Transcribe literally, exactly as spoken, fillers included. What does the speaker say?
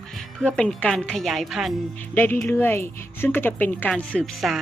เพื่อเป็นการขยายพันธุ์ได้เรื่อยๆ ซึ่งก็จะเป็นการสืบสาน